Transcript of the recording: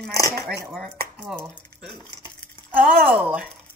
Market or the oh. Oh.